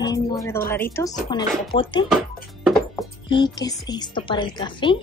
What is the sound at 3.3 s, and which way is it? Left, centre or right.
A woman's voice, centre.